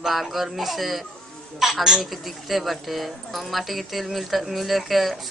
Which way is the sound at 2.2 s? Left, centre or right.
Centre.